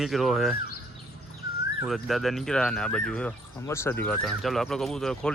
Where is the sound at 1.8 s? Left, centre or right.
Centre.